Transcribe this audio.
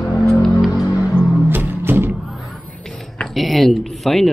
And finally,